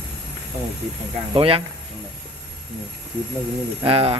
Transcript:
ต้องติดตรงกลาง ตรงยัง ตรงไหน นี่ติดมันจะมี